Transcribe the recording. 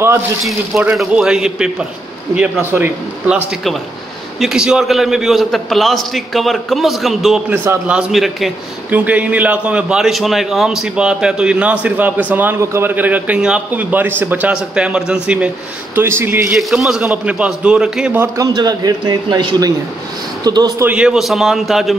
बाद जो चीज़ इंपॉर्टेंट है वो है ये पेपर, ये अपना sorry plastic cover. ये किसी और कलर में भी हो सकता है। प्लास्टिक कवर कम से कम दो अपने साथ लाजमी रखें, क्योंकि इन इलाकों में बारिश होना एक आम सी बात है। तो ये ना सिर्फ आपके सामान को कवर करेगा, कहीं आपको भी बारिश से बचा सकता है इमरजेंसी में। तो इसीलिए ये कम से कम अपने पास दो रखें। ये बहुत कम जगह घेरते हैं, इतना इशू नहीं है। तो दोस्तों ये वो सामान था जो।